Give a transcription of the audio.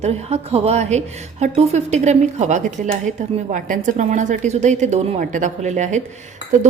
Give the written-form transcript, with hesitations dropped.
तर हा खवा आहे, हा 250 ग्रॅम मी खवा घेतलेला आहे. तर मी वाट्यांच्या प्रमाणासाठी सुद्धा इथे 2 वाट्या दाखवलेल्या आहेत. तर